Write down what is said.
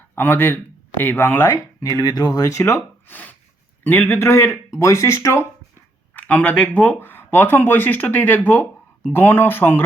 আমাদের এই বাংলায় নীল বিদ্রোহ হয়েছিল। নীল বিদ্রোহের বৈশিষ্ট্য আমরা দেখব। প্রথম বৈশিষ্ট্যতেই দেখব গণসংগ্রাম।